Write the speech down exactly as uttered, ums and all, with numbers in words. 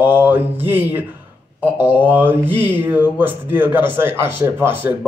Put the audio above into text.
Oh yeah. Oh yeah. What's the deal? Gotta say, I said, I said.